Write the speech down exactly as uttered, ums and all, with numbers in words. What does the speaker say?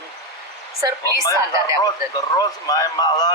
Sir, please म्हणजे दररोज सांगा त्याबद्दल. दररोज माय मला.